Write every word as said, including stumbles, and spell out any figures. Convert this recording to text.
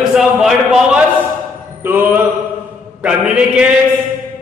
Some word powers to communicate.